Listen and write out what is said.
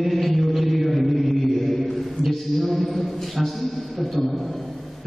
Es que yo quiero ir a vivir mi vida. Y el Señor dijo, ah, sí, pues toma.